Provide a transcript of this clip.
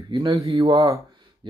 You know who you are.